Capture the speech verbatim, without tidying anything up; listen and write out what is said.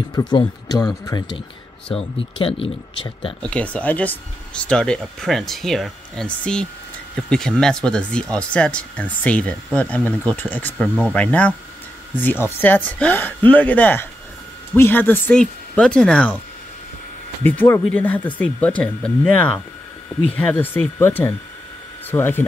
Perform during printing. So we can't even check that. Okay, so I just started a print here and see if we can mess with the Z offset and save it. But I'm gonna go to expert mode right now. Z offset. Look at that! We have the save button now. Before we didn't have the save button, but now we have the save button. So I can